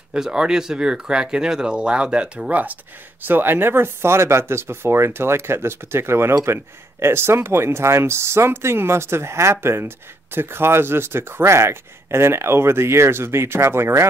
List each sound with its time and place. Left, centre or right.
0.1 s speech: centre; by 14.0 s right